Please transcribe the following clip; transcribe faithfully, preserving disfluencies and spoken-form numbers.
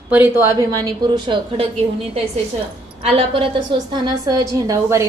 परी तो अभिमानी पुरुष खडक घेऊन तैसेच आला परत स्वस्थानास झेंडा उभारी.